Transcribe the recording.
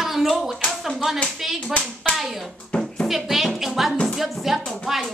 I don't know what else I'm gonna say, but I'm fire. Sit back and watch me zip zap the wire.